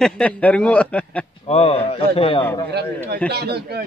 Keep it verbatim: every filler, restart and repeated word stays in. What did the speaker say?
Rnguk. Ờ, cà phê à.